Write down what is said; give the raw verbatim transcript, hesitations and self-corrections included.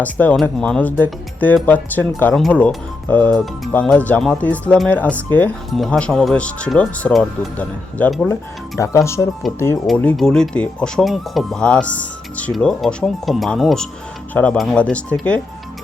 রাস্তায় অনেক মানুষ দেখতে পাচ্ছেন, কারণ হলো বাংলাদেশ জামাতে ইসলামের আজকে মহাসমাবেশ ছিল সোহরাওয়ার্দী উদ্যানে, যার ফলে ঢাকা শহরের প্রতি অলিগলিতে অসংখ্য বাস ছিল, অসংখ্য মানুষ সারা বাংলাদেশ থেকে।